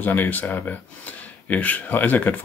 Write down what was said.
Józanész elve. És ha ezeket